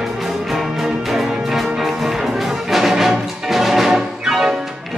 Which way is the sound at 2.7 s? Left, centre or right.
Centre.